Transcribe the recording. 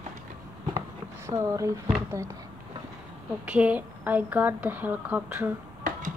Sorry for that. Okay, I got the helicopter.